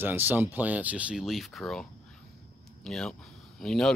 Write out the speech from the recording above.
On some plants, you'll see leaf curl. You know,